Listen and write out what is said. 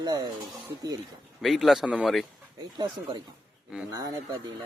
சுத்திகரிக்கும். Weight loss அந்த மாதிரி. வெயிட் லாஸும் குறைக்கும். நானே பார்த்தீங்கன்னா.